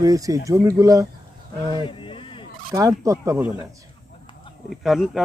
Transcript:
রয়েছে, এই জমিগুলা কার তত্ত্বাবধানে আছে? এখানকার।